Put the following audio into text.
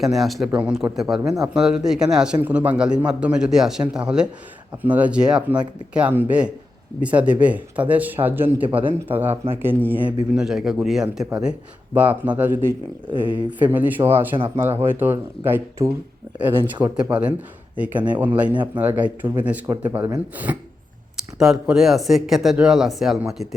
এখানে আসলে ভ্রমণ করতে পারবেন। আপনারা যদি এখানে আসেন, কোনো বাঙালির মাধ্যমে যদি আসেন, তাহলে আপনারা যে আপনাকে আনবে, ভিসা দেবে, তাদের সাহায্য নিতে পারেন। তারা আপনাকে নিয়ে বিভিন্ন জায়গা ঘুরিয়ে আনতে পারে। বা আপনারা যদি এই ফ্যামিলি সহ আসেন, আপনারা হয়তো guide tour arrange করতে পারেন। এইখানে অনলাইনে আপনারা guide tour manage করতে পারবেন। তারপরে আছে ক্যাথেড্রাল আছে আলমাটিতে।